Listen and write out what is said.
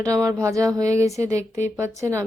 এটা আমার ভাজা হয়ে গেছে, দেখতেই পাচ্ছেন।